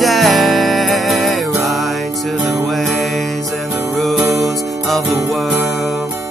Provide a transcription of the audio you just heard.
Day, right to the ways and the rules of the world.